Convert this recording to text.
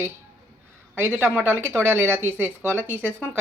5 టమాటాలకి తొడియాలు ఇలా తీసేసుకోవాలి. తీసేసుకొని.